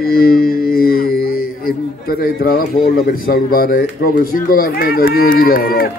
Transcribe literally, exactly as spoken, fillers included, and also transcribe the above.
E, e tra la folla per salutare proprio singolarmente ognuno di loro.